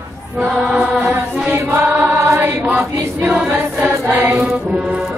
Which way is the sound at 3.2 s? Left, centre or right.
Right.